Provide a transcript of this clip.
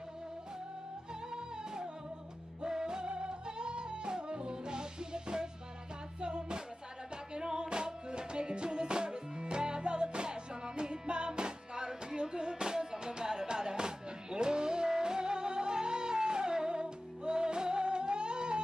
Oh, oh, oh, oh, to the church, but I got so nervous I had to back it on up, couldn't make it to the service. Grabbed all the cash underneath my mattress, got a real good feeling, something bad about to happen. Oh, oh, oh, oh.